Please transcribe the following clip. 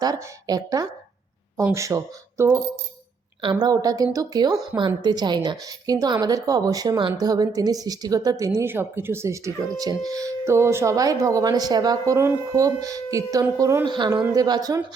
একটা অংশ। তো আমরা ওটা কিন্তু কেউ মানতে চাই না, কিন্তু আমাদেরকে অবশ্যই মানতে হবে তিনি সৃষ্টিকর্তা, তিনিই সব কিছু সৃষ্টি করেছেন। তো সবাই ভগবানের সেবা করুন, খুব কীর্তন করুন, আনন্দে বাঁচুন।